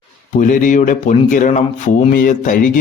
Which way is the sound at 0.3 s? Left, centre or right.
Left.